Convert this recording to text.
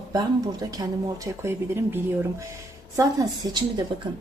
Ben burada kendimi ortaya koyabilirim biliyorum. Zaten seçimi de bakın.